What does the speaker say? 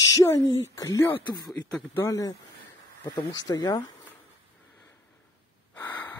Обещаний, клятв и так далее. Потому что я